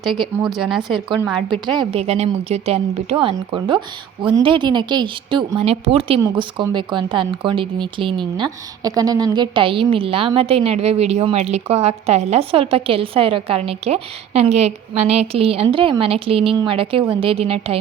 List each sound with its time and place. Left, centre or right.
0.4 s a woman's voice: centre
1.4 s a woman's voice: centre